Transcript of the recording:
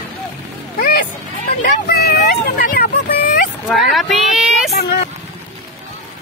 Pis, tendang Pis, tendang apa Pis? Walah Pis.